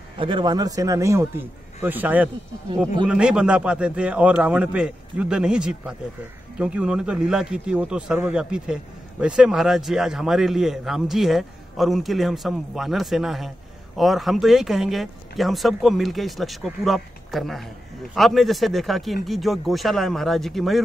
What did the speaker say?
अगर वानर सेना नहीं होती तो शायद वो पुल नहीं बंधा पाते थे और रावण पे युद्ध नहीं जीत पाते थे, क्योंकि उन्होंने तो लीला की थी, वो तो सर्वव्यापी थे। वैसे महाराज जी आज हमारे लिए राम जी है और उनके लिए हम सब वानर सेना है। और हम तो यही कहेंगे कि हम सबको मिलके इस लक्ष्य को पूरा करना है। आपने जैसे देखा कि इनकी जो गौशाला है महाराज जी की, मयूर।